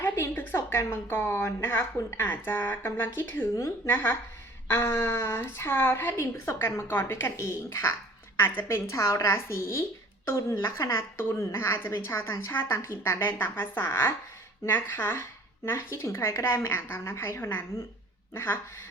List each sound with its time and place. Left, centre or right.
0.0 s a woman's voice: left
3.5 s a woman's voice: left
4.7 s a woman's voice: left